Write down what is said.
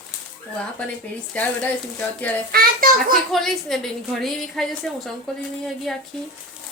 તો આ પણ પહેરીશ ત્યારે બતાવીશ, કેમ કે અત્યારે આખી ખોલીશ ને તો એની ઘડી વિખાઈ જશે, હું સંકોલી નહીં હગી આખી.